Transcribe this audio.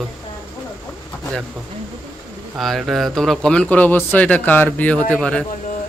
দেখো, আর এটা তোমরা কমেন্ট করো অবশ্যই এটা কার বিয়ে হতে পারে।